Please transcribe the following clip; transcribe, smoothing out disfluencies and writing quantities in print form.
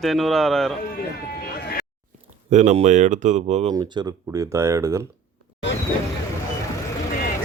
500 6000. இது நம்ம எடுத்தது போக மிச்சம் இருக்கக்கூடிய தாயாடுகள்.